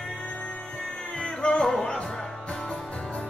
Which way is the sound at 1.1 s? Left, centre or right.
Left.